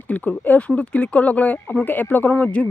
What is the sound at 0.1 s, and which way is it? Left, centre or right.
Speech, left.